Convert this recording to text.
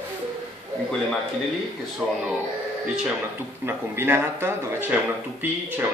In quelle macchine lì che sono, lì c'è una combinata dove c'è una 2P, c'è